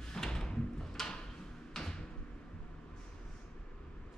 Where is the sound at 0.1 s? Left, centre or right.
Centre.